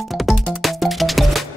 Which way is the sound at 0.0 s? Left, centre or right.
Centre.